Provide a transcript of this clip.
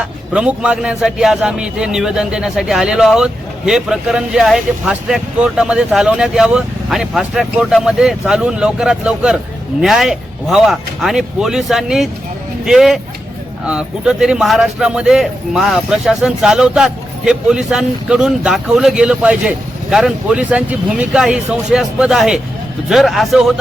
प्रमुख मागण्यांसाठी आज आम्ही इथे निवेदन देण्यासाठी आलेलो आहोत. हे प्रकरण जे आहे ते फास्ट ट्रॅक कोर्टामध्ये चालवण्यात यावं आणि फास्ट ट्रॅक कोर्टामध्ये चालवून लवकरात लवकर न्याय व्हावा आणि पोलिसांनी ते कुठंतरी महाराष्ट्रामध्ये प्रशासन चालवतात हे पोलिसांकडून दाखवलं गेलं पाहिजे, कारण पोलिसांची भूमिका ही संशयास्पद आहे. जर असं होत.